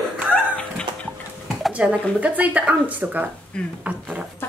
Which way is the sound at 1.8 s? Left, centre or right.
Centre.